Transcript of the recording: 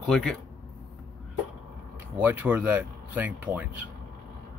Click it. Watch where that thing points.